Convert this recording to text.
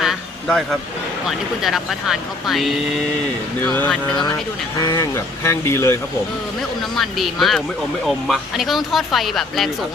ได้ครับ ก่อนที่คุณจะรับประทานเข้าไป นี่เนื้อ เอาหั่นเนื้อมาให้ดูหน่อยค่ะ แห้งแบบแห้งดีเลยครับผม เออไม่อมน้ำมันดีมาก ไม่อมไม่อมไม่อมมา อันนี้ก็ต้องทอดไฟแบบแรงสูง